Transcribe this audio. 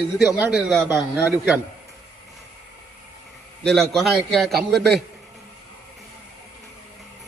Giới thiệu bác đây là bảng điều khiển. Đây là có hai khe cắm USB.